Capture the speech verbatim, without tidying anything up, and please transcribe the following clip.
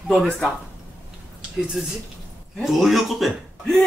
どうですか？羊。どういうことやねん。